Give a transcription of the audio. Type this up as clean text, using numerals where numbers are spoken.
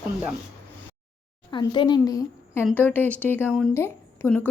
అంతేనండి, ఎంతో టేస్టీగా ఉండే పునుకు.